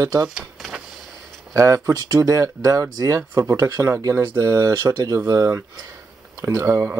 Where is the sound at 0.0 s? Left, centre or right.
Right.